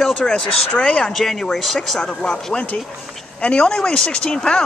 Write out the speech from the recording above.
Shelter as a stray on January 6th out of La Puente, and he only weighs 16 pounds.